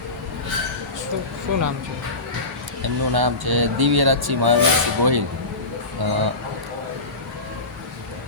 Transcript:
શું નામ છે? એમનું નામ છે દિવ્યરાજસિંહ મહાવીરસિંહ ગોહિલ.